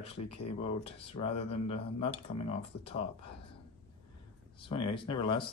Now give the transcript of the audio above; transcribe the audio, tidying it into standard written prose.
Actually came out rather than the nut coming off the top. So anyways, nevertheless,